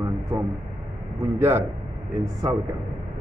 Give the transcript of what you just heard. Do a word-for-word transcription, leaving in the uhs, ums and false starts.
From Bunjai in Salaga.